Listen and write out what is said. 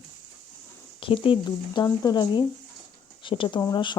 খেতে দুর্দান্ত লাগে, সেটা তোমরা।